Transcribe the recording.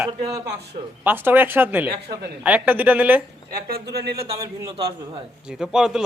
65,500। পাঁচটা করে একসাথে নিলে? একসাথে নিলে। আর একটা দুইটা নিলে? একটা দুটো নিলে দামের ভিন্নতা আসবে ভাই। জি, তো পরবর্তী।